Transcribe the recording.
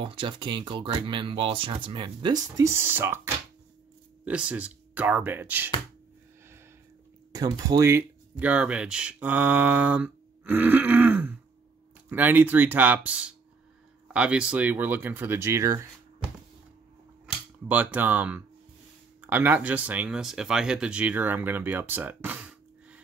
Jeff Kinkle, Greg Minton, Wallace Johnson. Man, these suck. This is garbage. Complete garbage. 93 Topps. Obviously, we're looking for the Jeter. But, I'm not just saying this. If I hit the Jeter, I'm going to be upset.